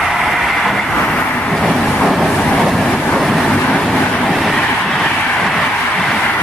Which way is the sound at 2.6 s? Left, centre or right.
Centre.